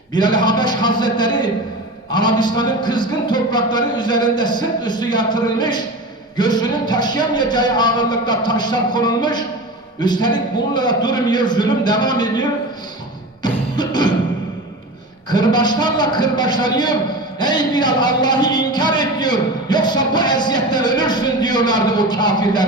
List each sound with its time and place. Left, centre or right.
0.1 s a man's voice: centre
13.4 s music: centre
15.3 s a man's voice: centre